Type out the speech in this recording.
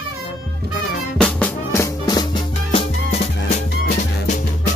(no speech)